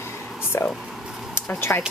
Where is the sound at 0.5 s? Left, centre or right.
Left.